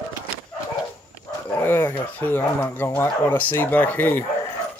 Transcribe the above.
I got a feeling I'm not gonna like what I see back here.